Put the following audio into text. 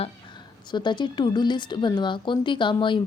स्वतःची to do list बनवा. कोणती कामं.